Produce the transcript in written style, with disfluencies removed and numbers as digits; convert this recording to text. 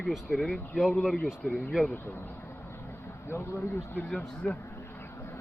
Gösterelim. Yavruları gösterelim. Gel bakalım. Yavruları göstereceğim size.